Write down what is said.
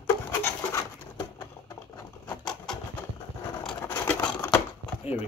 Here we